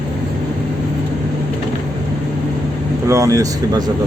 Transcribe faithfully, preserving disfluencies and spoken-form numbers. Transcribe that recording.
Plon jest chyba zadowolony.